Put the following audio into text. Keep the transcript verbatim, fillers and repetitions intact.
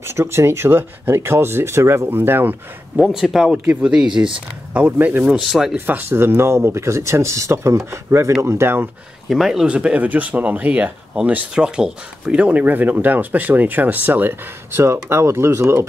Obstructing each other, and it causes it to rev up and down. One tip I would give with these is I would make them run slightly faster than normal, because it tends to stop them revving up and down. You might lose a bit of adjustment on here on this throttle, but you don't want it revving up and down, especially when you're trying to sell it. So I would lose a little